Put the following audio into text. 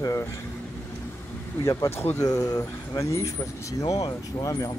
Où il n'y a pas trop de manifs, parce que sinon, je suis dans la merde.